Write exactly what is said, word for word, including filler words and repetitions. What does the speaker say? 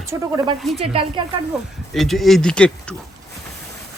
ছোট করে, বাট নিচের ডাল কি আর কাটবো? এই যে এই দিকে একটু।